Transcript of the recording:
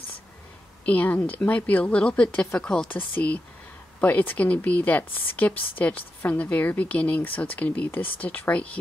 And it might be a little bit difficult to see, but it's going to be that skip stitch from the very beginning. So it's going to be this stitch right here.